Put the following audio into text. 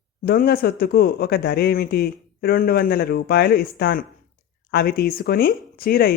దొంగ సొత్తుకు ఒక ధరేమిటి? 200 రూపాయలు ఇస్తాను. అవి తీసుకొని చీర.